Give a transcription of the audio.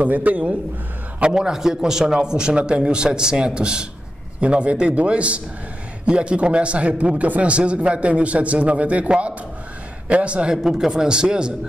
1791, a monarquia constitucional funciona até 1792, e aqui começa a República Francesa, que vai até 1794. Essa República Francesa